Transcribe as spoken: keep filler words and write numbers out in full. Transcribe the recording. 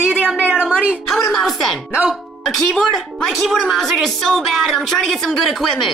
Do you think I'm made out of money? How about a mouse then? Nope. A keyboard? My keyboard and mouse are just so bad and I'm trying to get some good equipment.